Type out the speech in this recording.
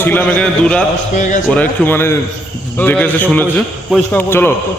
ছিলাম এখানে 2 রাত, ওরা একটু মানে দেখেছে শুনেছে। চলো।